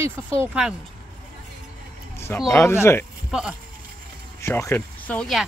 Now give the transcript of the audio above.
2 for £4. It's not bad, is it? Butter. Shocking. So yeah.